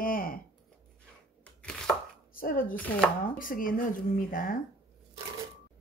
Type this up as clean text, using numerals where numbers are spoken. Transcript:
썰어주세요. 믹서기에 넣어줍니다.